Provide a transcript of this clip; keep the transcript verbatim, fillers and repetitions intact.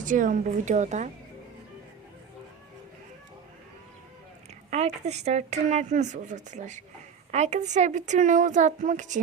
Bu videoda. Arkadaşlar, tırnak nasıl uzatılır? Arkadaşlar, bir tırnağı uzatmak için